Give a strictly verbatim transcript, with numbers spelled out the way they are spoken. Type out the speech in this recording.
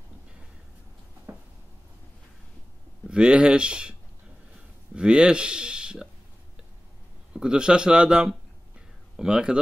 ויש, ויש קדושה של האדם. אומר הקדוש